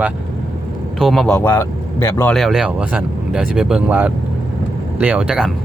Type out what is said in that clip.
โทรมาบอกว่าแบบล้อแล้วแล้วว่าซั่นเดี๋ยวสิไปเบิ่งว่า แล้วจักอัน